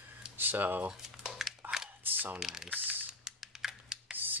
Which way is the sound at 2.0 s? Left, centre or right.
Right.